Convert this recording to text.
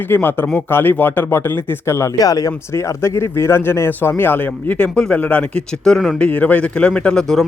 మాత్రము ఖాళీ water bottle ని తీసుకెళ్లాలి. ఈ ఆలయం శ్రీ అర్ధగిరి వీరాంజనేయ స్వామి ఆలయం. ఈ టెంపుల్ వెళ్ళడానికి చిత్తూరు నుండి 25 కిలోమీటర్ల దూరం.